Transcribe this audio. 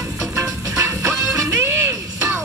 What we need.